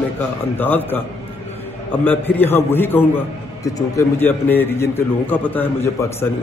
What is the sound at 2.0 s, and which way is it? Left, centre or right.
A man's voice, centre.